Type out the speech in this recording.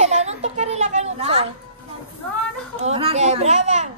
Non toccare la cannuccia. Ok, brava.